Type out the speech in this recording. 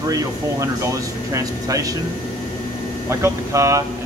$300 or $400 for transportation. I got the car.